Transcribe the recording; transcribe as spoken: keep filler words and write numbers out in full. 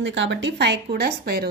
కాబట్టి ఫైవ్ కూడా స్క్వేర్.